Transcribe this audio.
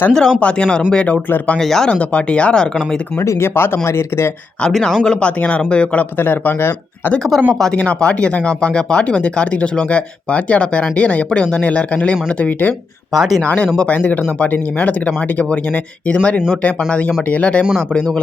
சந்திராவும் பார்த்தீங்கன்னா ரொம்பவே டவுட்டில் இருப்பாங்க. யார் அந்த பாட்டி, யாராக இருக்கும், நம்ம இதுக்கு முன்னாடி இங்கேயே பார்த்த மாதிரி இருக்குது அப்படின்னு அவங்களும் பார்த்தீங்கன்னா ரொம்பவே குழப்பத்தில் இருப்பாங்க. அதுக்கப்புறமா பார்த்தீங்கன்னா பாட்டியை தான் காமிப்பாங்க. பாட்டி வந்து கார்த்திகிட்ட சொல்லுவாங்க, பாட்டியாட பேராண்டி நான் எப்படி வந்தேன்னு எல்லாரும் கண்ணிலையும் மண்ணை தூவிட்டு, பாட்டி நானே ரொம்ப பயந்துக்கிட்டு இருந்தேன் பாட்டி, நீங்கள் மேடத்துக்கிட்ட மாட்டிக்க போறீங்கன்னு, இது மாதிரி இன்னொரு டைம் பண்ணாதீங்க பாட்டி, எல்லா டைமும் நான் அப்படி வந்து உங்களுக்கு